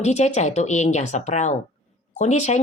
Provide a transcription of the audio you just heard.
ที่ใช้จ่ายตัวเองอย่างสะเพร่า คนที่ใช้